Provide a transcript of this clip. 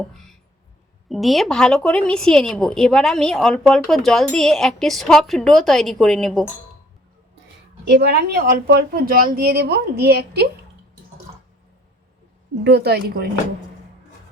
দিয়ে ভালো করে মিশিয়ে নেব। এবার আমি অল্প অল্প জল দিয়ে একটি সফট do তৈরি করে নেব। এবার আমি অল্প অল্প জল দিয়ে দেব, দিয়ে একটি ডো তৈরি করে নেব।